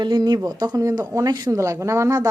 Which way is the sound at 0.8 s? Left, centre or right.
Right.